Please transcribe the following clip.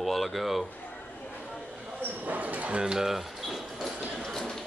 A while ago, and.